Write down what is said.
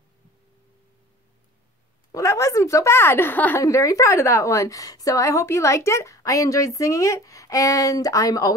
Well, that wasn't so bad. I'm very proud of that one. So I hope you liked it. I enjoyed singing it, and I'm always